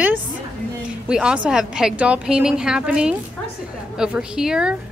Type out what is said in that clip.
We also have peg doll painting happening over here.